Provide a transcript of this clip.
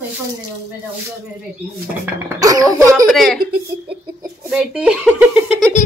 मैं जाऊंगी और मेरी बेटी। ओ बाप रे, बेटी।